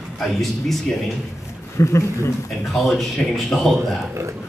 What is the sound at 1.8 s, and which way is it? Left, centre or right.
Speech, left.